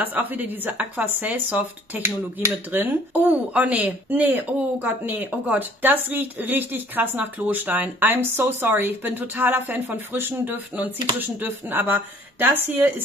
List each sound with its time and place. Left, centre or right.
0.0 s speech: right